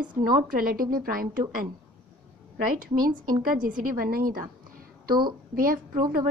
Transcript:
Not relatively prime to n, right? Means इनका GCD 1 नहीं था। तो we have proved our.